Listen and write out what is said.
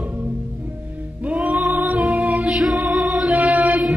برون شد از.